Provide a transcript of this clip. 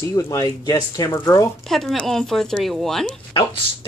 With my guest camera girl, Peppermint 1431. Outstanding.